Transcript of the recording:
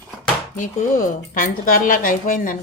మీకు పంచదారలాగా అయిపోయింది.